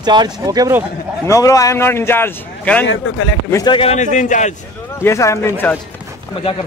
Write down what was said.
Charge, okay bro? No bro, I am not in charge. Karan, Mr. Karan is in charge. Yes, I am in charge. मजा कर।